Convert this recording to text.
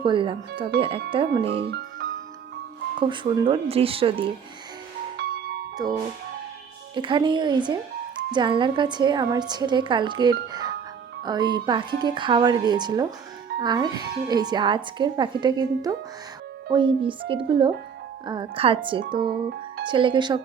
করলাম, তবে একটা মানে খুব সুন্দর দৃশ্য দিয়ে। তো এখানে ওই যে জানলার কাছে আমার ছেলে কালকের ওই পাখিকে খাবার দিয়েছিল, আর এই যে আজকের পাখিটা কিন্তু ওই বিস্কিটগুলো খাচ্ছে। তো ছেলেকে সব।